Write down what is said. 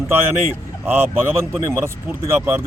ఉంటాయని ఆ భగవంతుని మనస్ఫూర్తిగా ప్రార్థిస్తున్నాను.